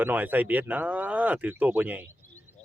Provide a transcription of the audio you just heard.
น้อยใส่เบ็ดนะ ถืกโตบ่ใหญ่